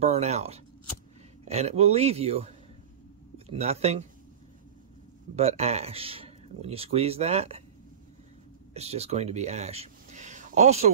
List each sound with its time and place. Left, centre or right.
0.0 s speech: centre
5.3 s speech: centre
8.7 s speech: centre